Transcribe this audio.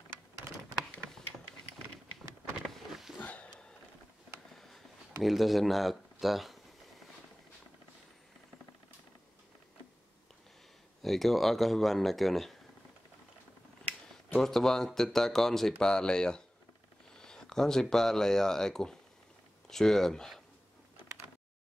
Miltä se näyttää? Eikö ole aika hyvän näköinen? Tuosta vaan sitten tää kansi päälle ja eiku syömään.